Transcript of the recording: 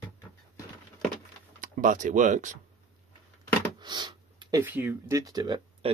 But it works. If you did do it and